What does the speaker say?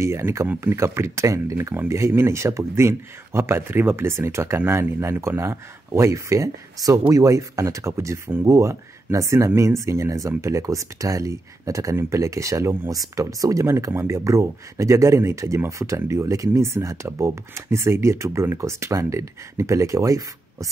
Nika pretend nikamwambia, "Hey, mimi naishi hapo within hapa at River Place inaitwa Kanani na niko na wife, eh? So huyu wife anataka kujifungua na sina means yenye naweza mpeleka hospitali, nataka nimpeleke Shalom Hospital." So huyu jamaa nikamwambia, "Bro, najua gari inahitaji mafuta ndio, lakini mimi sina hata bob, nisaidie tu bro, niko stranded, nipeleke wife."